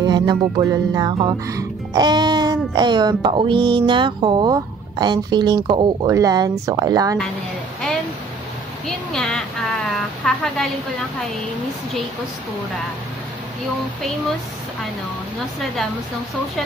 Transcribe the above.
Ayan, nabubulol na ako. And, ayun, pauwi na ako. And feeling ko uulan. So, kailangan. Channel. And, yun nga, kakagaling ko lang kay Miss J. Costura, yung famous, Nostradamus ng social